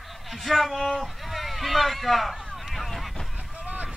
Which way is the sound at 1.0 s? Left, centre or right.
Centre.